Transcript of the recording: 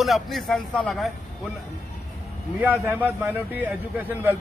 ने अपनी संस्था लगाए, उन नियाज अहमद minority education.